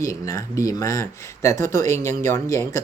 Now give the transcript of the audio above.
หญิงนะ ดีมาก แต่ถ้าตัวเองยังย้อนแย้งกับ